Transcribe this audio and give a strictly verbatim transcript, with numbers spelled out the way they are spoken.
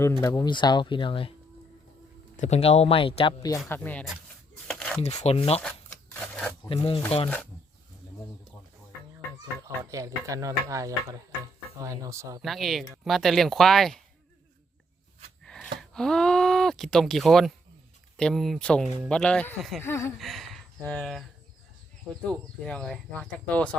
รุ่นแบบบ่มีเสาพี่น้องเอ้ย แต่เพิ่นก็เอาไม้จับเรียงคักแน่เด้ มีแต่ฝนเนาะ ในมุงก่อน ในมุงก่อน โอ้ยเพิ่นออดแอดคือกันเนาะทั้งอายเจ้าก็ได้เออเอาให้น้องซอยนางเอกมาแต่เลี้ยงควาย อ๋อกี่ต้มกี่คน เต็มส่งเบิดเลย เออ โอ้ยตู้พี่น้องเอ้ยเนาะจักโตส